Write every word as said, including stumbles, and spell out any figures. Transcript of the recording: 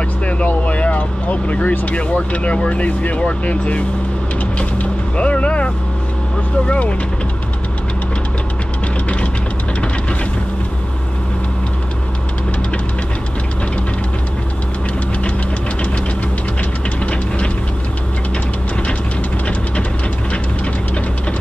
Extend all the way out, hoping the grease will get worked in there where it needs to get worked into. But other than that, we're still going.